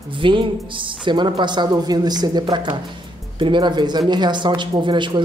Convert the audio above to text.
Vim semana passada ouvindo esse CD pra cá. Primeira vez. A minha reação, tipo, ouvindo as coisas.